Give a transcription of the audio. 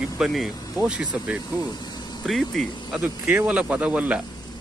ಇಬ್ಬನಿ ಪೋಷಿಸಬೇಕು. ಪ್ರೀತಿ ಅದು ಕೇವಲ ಪದವಲ್ಲ.